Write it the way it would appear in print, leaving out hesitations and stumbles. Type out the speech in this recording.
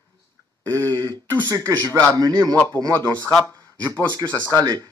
Et tout ce que je vais amener, moi, pour moi, dans ce rap, je pense que ça sera les